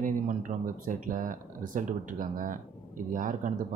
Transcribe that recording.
உயர்நீதிமன்றம் வெப்சைட்டில் ரிசல்ட் விட்டுருக்காங்க. இது யாருக்கானது?